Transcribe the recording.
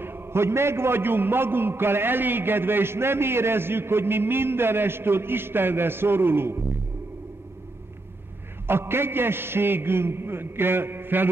Hogy meg vagyunk magunkkal elégedve, és nem érezzük, hogy mi mindenestől Istenre szorulunk. A kegyességünkkel.